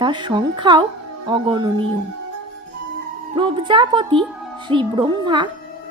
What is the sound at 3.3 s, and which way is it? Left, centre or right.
A woman's voice, centre.